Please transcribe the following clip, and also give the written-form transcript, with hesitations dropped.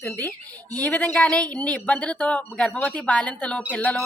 ఈ విధంగానే ఇన్ని ఇబ్బందులతో గర్భవతి బాలింతలు, పిల్లలు.